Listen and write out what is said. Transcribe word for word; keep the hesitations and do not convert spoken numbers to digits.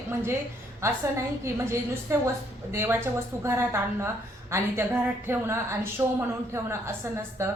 म्हणजे असं नाही की म्हणजे नुसते वस्तू, देवाच्या वस्तू घरात आणणं आणि त्या घरात ठेवणं आणि शो म्हणून ठेवणं असं नसतं.